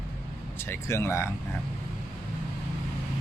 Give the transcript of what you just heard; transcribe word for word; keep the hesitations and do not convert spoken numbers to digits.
ใช้เครื่องล้างนะครับ